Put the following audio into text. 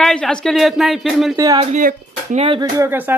Guys आज के लिए इतना ही, फिर मिलते हैं अगली एक नए वीडियो के साथ।